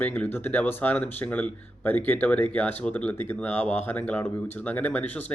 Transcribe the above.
യുദ്ധത്തിന്റെ അവസാന നിമിഷങ്ങളിൽ പരിക്കേറ്റവരെയൊക്കെ ആശുപത്രിയിൽ എത്തിക്കുന്നത് ആ വാഹനങ്ങളാണ് ഉപയോഗിച്ചിരുന്നത്. അങ്ങനെ മനുഷ്യ